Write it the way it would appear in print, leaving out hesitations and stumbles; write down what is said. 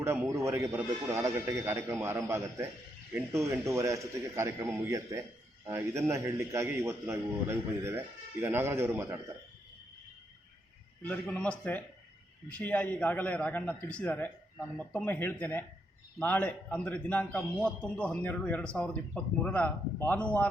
ಕೂಡ 3:30ಗೆ ಬರಬೇಕು. 4 ಗಂಟೆಗೆ ಕಾರ್ಯಕ್ರಮ ಆರಂಭ ಆಗುತ್ತೆ. 8, 8:30 ಅಷ್ಟೊತ್ತಿಗೆ ಕಾರ್ಯಕ್ರಮ ಮುಗಿಯುತ್ತೆ. ಇದನ್ನು ಹೇಳಲಿಕ್ಕಾಗಿ ಇವತ್ತು ನಾವು ಲೈವ್ ಬಂದಿದ್ದೇವೆ. ಈಗ ನಾಗರಾಜ್ ಅವರು ಮಾತಾಡ್ತಾರೆ. ಎಲ್ಲರಿಗೂ ನಮಸ್ತೆ. ವಿಷಯ ಈಗಾಗಲೇ ರಾಘಣ್ಣ ತಿಳಿಸಿದ್ದಾರೆ. ನಾನು ಮತ್ತೊಮ್ಮೆ ಹೇಳ್ತೇನೆ. ನಾಳೆ ಅಂದರೆ ದಿನಾಂಕ 31-12-2023ರ ಭಾನುವಾರ.